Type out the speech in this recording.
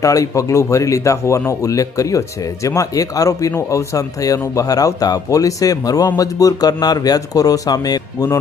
ટાળી પગલું ભરી લીધા હોવાનો ઉલ્લેખ કર્યો છે, જેમાં એક આરોપીનું અવસાન થયાનું બહાર આવતા પોલીસે મરવા મજબૂર કરનાર વ્યાજખોરો સામે ગુનો.